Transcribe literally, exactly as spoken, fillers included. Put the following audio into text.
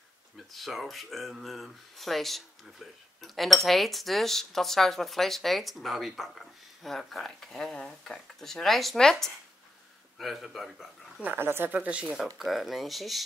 Met saus en uh, vlees. En vlees. Ja. En dat heet dus, dat saus met vlees heet? Babi panggang. Ja, kijk, hè, kijk. Dus rijst met? Rijst met babi panggang. Nou, en dat heb ik dus hier ook, uh, mensen.